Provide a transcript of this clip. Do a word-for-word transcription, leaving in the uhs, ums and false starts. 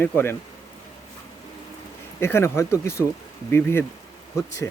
করেন এখানে হয়তো কিছু বিভেদ হচ্ছে।